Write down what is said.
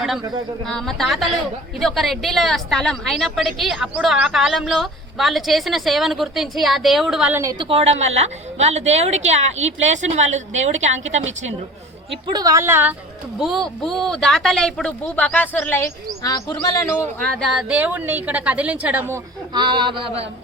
మా తాతలు ఇది ఒక రెడ్డిల స్థలం అయినప్పటికీ అప్పుడు ఆ కాలంలో వాళ్ళు చేసిన సేవను గుర్తించి ఆ దేవుడు వాళ్ళని ఎత్తుకోవడం వల్ల వాళ్ళు దేవుడికి ఈ ప్లేస్ను వాళ్ళు దేవుడికి అంకితం ఇచ్చిండ్రు. ఇప్పుడు వాళ్ళ భూ దాతలే ఇప్పుడు భూ బకాసురులై కుర్మలను దేవుణ్ణి ఇక్కడ కదిలించడము.